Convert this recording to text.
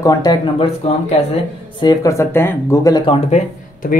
Contact numbers को हम कैसे सेव कर सकते हैं गूगल अकाउंट पे। तो।